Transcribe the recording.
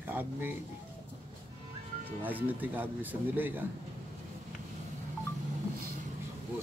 आदमी तो राजनीतिक आदमी से मिलेगा। वो।